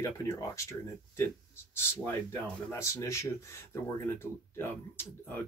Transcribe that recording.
Up in your oxter and it didn't slide down. And that's an issue that we're going to